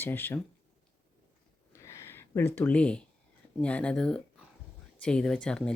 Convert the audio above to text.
ശേഷം വെളുത്തുള്ളി ഞാനത് ചെയ്ത് വെച്ചറിഞ്ഞില്ല.